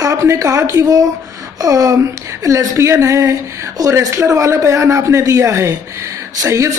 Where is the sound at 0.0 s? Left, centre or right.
Right.